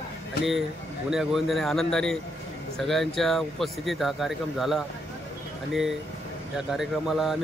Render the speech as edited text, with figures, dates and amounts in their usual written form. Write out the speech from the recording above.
आणि गुण्या गोविंदाने आनंदाने सगळ्यांच्या उपस्थितीत हा कार्यक्रम झाला आणि या कार्यक्रमाला आम्ही.